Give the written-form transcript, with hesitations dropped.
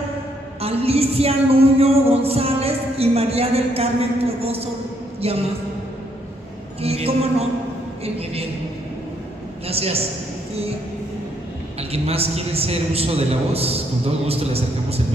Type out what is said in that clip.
Alicia Nuño González y María del Carmen Fragoso Llamas. Sí, cómo no. Muy bien. Gracias. Sí. ¿Alguien más quiere hacer uso de la voz? Con todo gusto le acercamos el